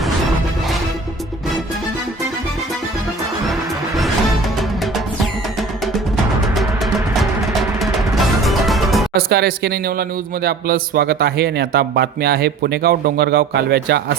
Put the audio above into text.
नमस्कार, SK Yeola न्यूजमध्ये आपलं स्वागत आहे आणि आता बातमी आहे पुणेगाव डोंगरगाव कालव्याच्या.